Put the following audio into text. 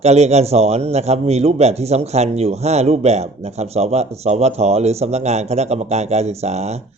การเรียนการสอนนะครับมีรูปแบบที่สำคัญอยู่ 5 รูปแบบนะครับสวทหรือสำนักงานคณะกรรมการการศึกษา